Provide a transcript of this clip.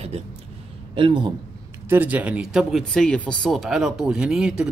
المهم ترجع هني، تبغي تسيف الصوت على طول هني.